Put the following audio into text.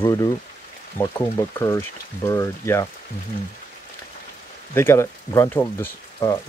Voodoo, Macumba cursed bird. Yeah. They got a gruntled.